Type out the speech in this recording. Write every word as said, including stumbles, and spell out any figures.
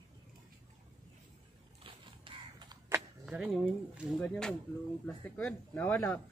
Sa akin, yung, yung ganyan, yung, yung plastic ko yan, nawala.